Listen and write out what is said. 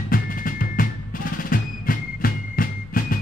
(no speech)